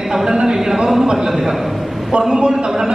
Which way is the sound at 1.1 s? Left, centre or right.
Centre.